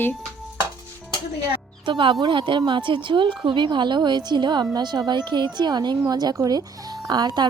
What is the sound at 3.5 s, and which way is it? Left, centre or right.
A woman's voice, right.